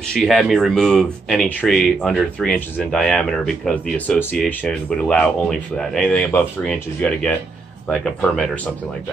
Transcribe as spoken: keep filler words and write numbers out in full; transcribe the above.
She had me remove any tree under three inches in diameter because the association would allow only for that. Anything above three inches, you got to get like a permit or something like that.